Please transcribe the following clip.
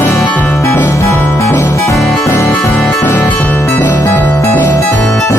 (no speech)